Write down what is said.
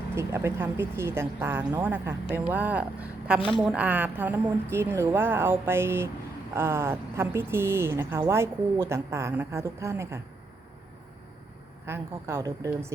ที่เอาไปทำพิธีต่างๆเนาะนะคะ เป็นว่าทำน้ำมนต์อาบทำน้ำมนต์กินหรือว่าเอาไป ทำพิธีนะคะไหว้ครูต่างๆนะคะ ทุกท่านเลยค่ะ ข้างข้อเก่าเดิมๆ